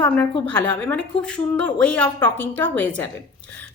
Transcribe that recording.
আপনার খুব ভালো হবে, মানে খুব সুন্দর ওয়ে অফ টকিংটা হয়ে যাবে।